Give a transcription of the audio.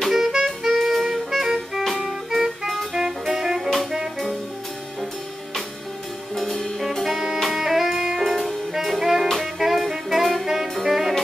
(no speech)